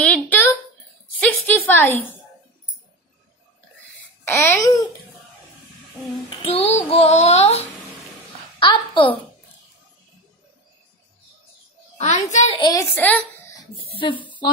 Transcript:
65 and 2 go up. Answer is